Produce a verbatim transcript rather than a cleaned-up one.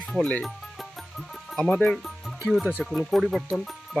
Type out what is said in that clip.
ফলে আমাদের কি হতেছে, কোনো পরিবর্তন বা।